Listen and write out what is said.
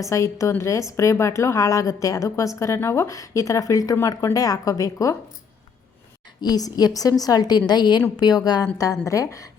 ಇತ್ತು ಅಂದರೆ spray bottle ಹಾಳಾಗುತ್ತೆ. ಅದಕ್ಕೋಸ್ಕರ ನಾವು ಈ ಥರ ಫಿಲ್ಟ್ರ್ ಮಾಡಿಕೊಂಡೇ ಹಾಕೋಬೇಕು. ಈ ಎಪ್ಸಮ್ ಸಾಲ್ಟಿಂದ ಏನು ಉಪಯೋಗ ಅಂತ ಅಂದರೆ.